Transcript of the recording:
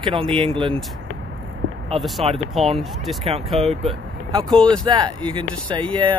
On the England other side of the pond discount code, but how cool is that? You can just say, yeah,